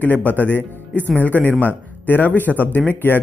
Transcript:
के लिए बता दें, इस महल का निर्माण 13वीं शताब्दी में किया।